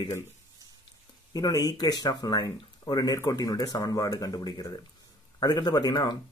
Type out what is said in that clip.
இன்னொன்று equation of line, ஒரு நேர்கோட்டினுடைய சமன்பாடு கண்டுபிடிக்கிறது. அதுக்கடுத்து பார்த்தீங்கன்னா